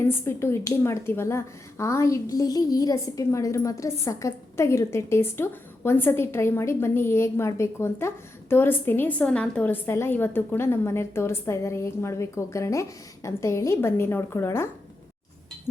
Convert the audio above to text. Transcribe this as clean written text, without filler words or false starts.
ನೆನೆಸ್ಬಿಟ್ಟು ಇಡ್ಲಿ ಮಾಡ್ತೀವಲ್ಲ, ಆ ಇಡ್ಲಿಲಿ ಈ ರೆಸಿಪಿ ಮಾಡಿದ್ರೆ ಮಾತ್ರ ಸಖತ್ತಾಗಿರುತ್ತೆ ಟೇಸ್ಟು. ಒಂದು ಸತಿ ಟ್ರೈ ಮಾಡಿ ಬನ್ನಿ, ಹೇಗೆ ಮಾಡಬೇಕು ಅಂತ ತೋರಿಸ್ತೀನಿ. ಸೊ ನಾನು ತೋರಿಸ್ತಾ ಇಲ್ಲ, ಇವತ್ತು ಕೂಡ ನಮ್ಮ ಮನೆಯವ್ರು ತೋರಿಸ್ತಾ ಇದ್ದಾರೆ ಹೇಗೆ ಮಾಡಬೇಕು ಒಗ್ಗರಣೆ ಅಂತ ಹೇಳಿ. ಬನ್ನಿ ನೋಡ್ಕೊಳ್ಳೋಣ.